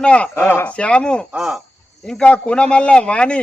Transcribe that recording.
శ్యాము, ఇంకా కునమల్ల వాణి.